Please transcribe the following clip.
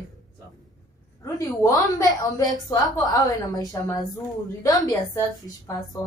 Sawa. Rudi uombe, ombe ex wako awe na maisha mazuri. Don't be a selfish person.